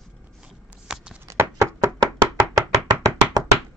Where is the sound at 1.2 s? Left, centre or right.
Right.